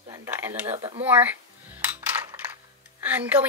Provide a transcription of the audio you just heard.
Blend that in a little bit more. And going